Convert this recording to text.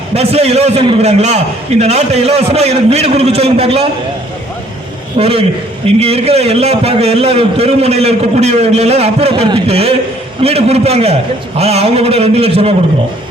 பஸ்ல இலவசம் கொடுக்குறாங்களா? இந்த நாட்டை இலவசமா எனக்கு வீடு கொடுக்க சொல்லுங்க பார்க்கலாம். ஒரு இங்க இருக்கிற எல்லா தெருமுனையில இருக்கக்கூடியவர்களெல்லாம் அப்புறப்படுத்திட்டு வீடு கொடுப்பாங்க. ஆனா அவங்க கூட 2 லட்சம் ரூபாய் கொடுக்குறோம்.